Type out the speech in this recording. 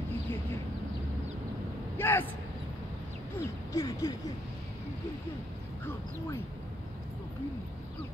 Get it, get it. Yes! Get it, get it, get it. Get it, get it. Good boy. Little beauty. Good.